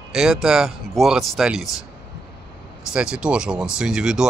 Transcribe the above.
Это город столиц. Кстати, тоже он с индивидуальным.